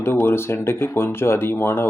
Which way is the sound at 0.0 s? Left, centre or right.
Left.